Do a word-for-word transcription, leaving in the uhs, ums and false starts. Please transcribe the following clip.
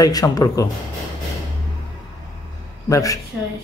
সম্পর্ক, ব্যবসা।